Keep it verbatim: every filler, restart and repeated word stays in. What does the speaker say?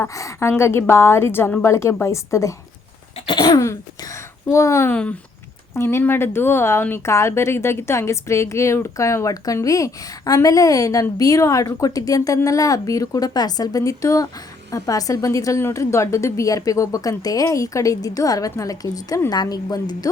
ಹಾಗಾಗಿ ಭಾರಿ ಜನ ಬಳಕೆ ಬಯಸ್ತದೆ. ಓ ಇನ್ನೇನು ಮಾಡೋದು, ಅವ್ನಿಗೆ ಕಾಲು ಬೇರೆ ಇದಾಗಿತ್ತು, ಹಂಗೆ ಸ್ಪ್ರೇಗೆ ಹುಡ್ಕ ಹೊಡ್ಕೊಂಡ್ವಿ. ಆಮೇಲೆ ನಾನು ಬೀರು ಆರ್ಡ್ರ್ ಕೊಟ್ಟಿದ್ದೆ ಅಂತಂದ್ನಲ್ಲ, ಆ ಬೀರು ಕೂಡ ಪಾರ್ಸೆಲ್ ಬಂದಿತ್ತು. ಆ ಪಾರ್ಸೆಲ್ ಬಂದಿದ್ರಲ್ಲಿ ನೋಡ್ರಿ, ದೊಡ್ಡದು ಬಿ ಆರ್ ಪಿಗೆ ಹೋಗ್ಬೇಕಂತೆ. ಈ ಕಡೆ ಇದ್ದಿದ್ದು ಅರವತ್ನಾಲ್ಕು ಕೆ ಜಿದು, ನನಗೆ ಬಂದಿದ್ದು.